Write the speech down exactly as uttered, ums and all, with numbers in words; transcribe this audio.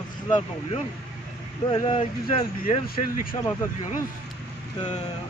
Satıcılar da oluyor. Böyle güzel bir yer. Şenlik Şamata diyoruz. Ee,